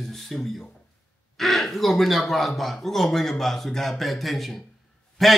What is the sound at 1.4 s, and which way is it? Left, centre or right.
Speech, centre.